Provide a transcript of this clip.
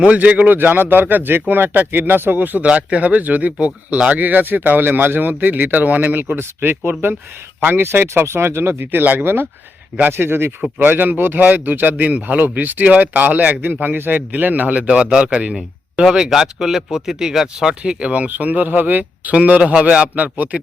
মূল যেগুলো জানার দরকার, যে কোনো একটা কীটনাশক ওষুধ রাখতে হবে। যদি পোকা লাগে গেছে তাহলে মাঝে মধ্যেই লিটার 1 ml করে স্প্রে করবেন। ফাঙ্গিসাইড সবসময়ের জন্য দিতে লাগবে না। গাছে যদি খুব প্রয়োজন বোধ হয়, 2-4 দিন ভালো বৃষ্টি হয়, তাহলে একদিন ফাঙ্গিসাইড দিলেন, না হলে দেওয়ার দরকারই নেই। এভাবে গাছ করলে প্রতিটি গাছ সঠিক এবং সুন্দর হবে, সুন্দর হবে আপনার প্রতিটি।